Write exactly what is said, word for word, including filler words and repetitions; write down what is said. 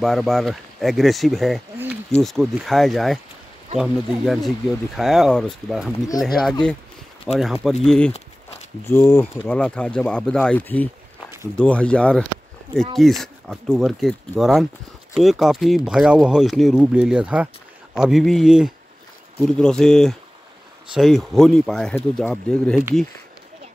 बार बार aggressive है कि उसको दिखाया जाए, तो हमने दिव्यांशी को दिखाया और उसके बाद हम निकले हैं आगे। और यहाँ पर ये जो रौला था, जब आपदा आई थी दो हज़ार इक्कीस अक्टूबर के दौरान, तो ये काफ़ी भयावह इसने रूप ले लिया था। अभी भी ये पूरी तरह से सही हो नहीं पाया है। तो आप देख रहे हैं कि।